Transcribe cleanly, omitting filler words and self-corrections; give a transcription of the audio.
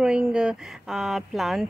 Growing plant.